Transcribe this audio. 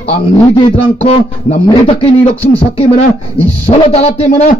angni dedrangko name dake nirok simsakemina, Isolo dal·atemina,